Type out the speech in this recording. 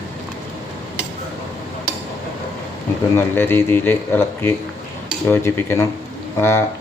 നമുക്ക് നല്ല രീതിയിൽ ഇളക്കി യോജിപ്പിക്കണം. ആ.